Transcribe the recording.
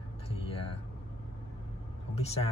Thì không biết sao.